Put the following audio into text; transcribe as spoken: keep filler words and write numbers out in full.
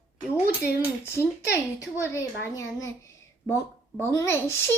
요즘 진짜 유튜버들이 많이 하는 먹, 먹는 시.